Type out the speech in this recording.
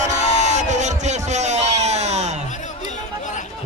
वर्चस्व.